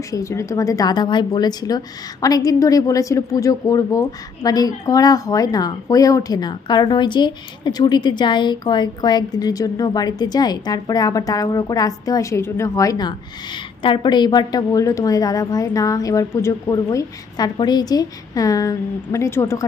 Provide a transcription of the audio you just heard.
সেই জন্য তোমাদের দাদা ভাই বলেছিল, অনেক দিন ধরেই বলেছিল পুজো করব, মানে করা হয় না, হয়ে ওঠে না, কারণ ওই যে ছুটিতে যায়, কয়েকদিনের জন্য বাড়িতে যায়, তারপরে আবার তাড়াহুড়ো করে আসতে হয়, সেই জন্য হয় না। তারপরে এইবারটা বললো তোমাদের দাদা ভাই, না এবার পুজো করবোই। তারপরে এই যে মানে ছোটোখাটো।